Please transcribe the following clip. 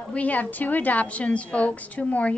We have two adoptions, folks, two more.